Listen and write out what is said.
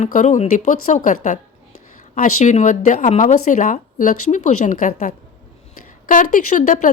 करून दीपोत्सव करतात. आश्विन वद्य अमावस्येला लक्ष्मीपूजन करतात. कार्तिक शुद्ध.